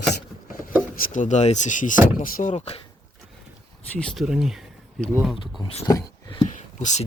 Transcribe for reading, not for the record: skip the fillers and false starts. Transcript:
Складається 60 на 40. В цій стороні підлога в такому стані.